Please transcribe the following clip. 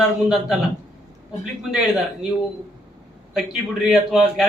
ಮುಂದೆ ಅಂತಲ್ಲ, ಪಬ್ಲಿಕ್ ಮುಂದೆ ಹೇಳಿದ್ದಾರೆ, ನೀವು ಅಕ್ಕಿ ಬಿಡ್ರಿ ಅಥವಾ.